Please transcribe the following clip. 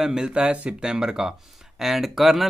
मिलता है सितंबर का। And colonel